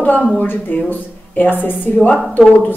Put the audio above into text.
O amor de Deus é acessível a todos.